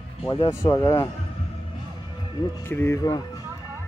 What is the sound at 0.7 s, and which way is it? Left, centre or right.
Speech, left.